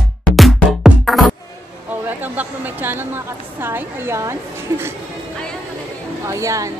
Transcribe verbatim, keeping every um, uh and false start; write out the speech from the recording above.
Oh, welcome back to my channel, mga katisay. Ayan. Ayan. Ayan.